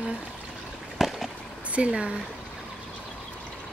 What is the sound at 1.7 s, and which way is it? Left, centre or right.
Speech, right.